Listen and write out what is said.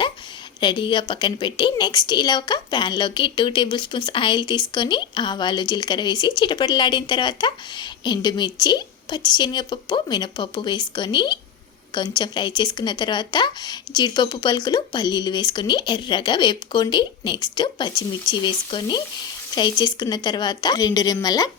రెడీగా పక్కన పెట్టి నెక్స్ట్ ఇలా ఒక ప్యాన్లోకి 2 టేబుల్ స్పూన్స్ ఆయిల్ తీసుకొని ఆవాలు, జీలకర్ర వేసి చిటపటలాడిన తర్వాత ఎండుమిర్చి, పచ్చిశనగపప్పు, మినపప్పు వేసుకొని కొంచెం ఫ్రై చేసుకున్న తర్వాత జీడిపప్పు పలుకులు, పల్లీలు వేసుకొని ఎర్రగా వేపుకోండి. నెక్స్ట్ పచ్చిమిర్చి వేసుకొని ఫ్రై చేసుకున్న తర్వాత 2 రెమ్మల